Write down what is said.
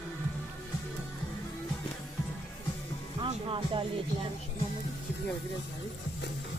Ага, да, летняя. Грязно, видите?